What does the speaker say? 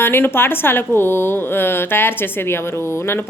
నిన్ను పాఠశాలకు తయారు చేసేది ఎవరు? నన్ను.